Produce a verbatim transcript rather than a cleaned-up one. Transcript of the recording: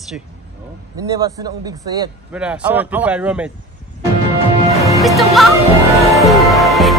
No. Me never see nothing big so yet. Brother, certified rummet. Mister Wow!